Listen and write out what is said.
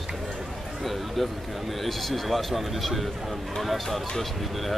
Yeah, you definitely can. I mean, ACC is a lot stronger this year on our side, especially than it